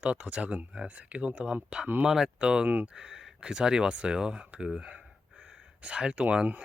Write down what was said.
더 작은 새끼손톱 한 반만 했던 그 자리에 왔어요. 그 4일 동안.